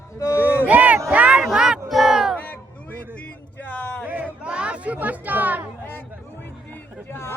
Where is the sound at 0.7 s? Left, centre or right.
Right.